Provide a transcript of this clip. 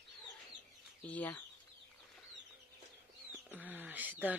Є. Ось далі.